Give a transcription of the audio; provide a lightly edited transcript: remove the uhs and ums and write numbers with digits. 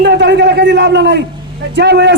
तालुक्याला कधी लाभला नाही. ज्या वेळेस.